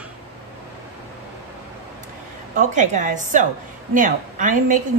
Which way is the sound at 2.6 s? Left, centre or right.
Right.